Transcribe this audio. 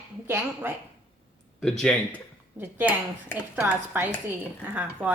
แจงไว้ The Jank. The Jang extra spicy นะคะ for.